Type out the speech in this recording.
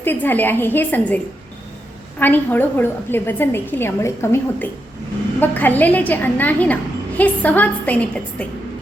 झाले आहे हे समजेल आणि हळूहळू आपले वजन देखील यामुळे कमी होते व खाल्लेले जे अन्न आहे ना, हे सहजतेने पचते.